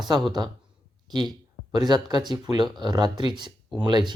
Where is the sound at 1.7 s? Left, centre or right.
Centre.